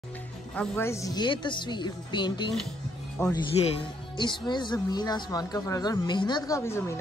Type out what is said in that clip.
अब गाइस ये तस्वीर पेंटिंग और ये, इसमें ज़मीन आसमान का फ़र्क और मेहनत का भी ज़मीन।